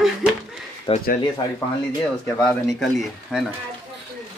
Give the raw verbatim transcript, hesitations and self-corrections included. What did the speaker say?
तो चलिए साड़ी पहन लीजिए, उसके बाद निकलिए, है ना।